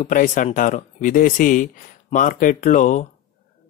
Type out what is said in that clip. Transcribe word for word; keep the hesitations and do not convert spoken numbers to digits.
Price అంటారు. విదేశీ మార్కెట్లో.